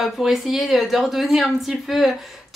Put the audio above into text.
Pour essayer d'ordonner un petit peu.